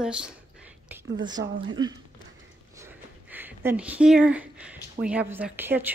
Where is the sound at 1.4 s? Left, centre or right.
Right.